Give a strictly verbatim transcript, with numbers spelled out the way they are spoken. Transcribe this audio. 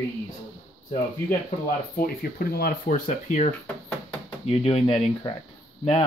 Easily. So if you got to put a lot of force, if you're putting a lot of force up here, you're doing that incorrect. Now,